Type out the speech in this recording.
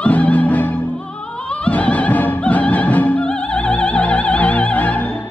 (no speech)